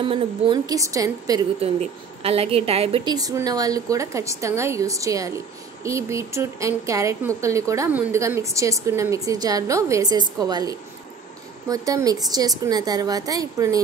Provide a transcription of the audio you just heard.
మన బోన్కి స్ట్రెంగ్త్ పెరుగుతుంది. అలాగే డయాబెటీస్ ఉన్న వాళ్ళు కూడా ఖచ్చితంగా యూస్ చేయాలి. ఈ beetroot and carrot ముక్కల్ని కూడా ముందుగా మిక్స్ చేసుకున్న మిక్సీ జార్లో వేసేసుకోవాలి. మొత్తం మిక్స్ చేసుకున్న తర్వాత ఇప్పుడు నేను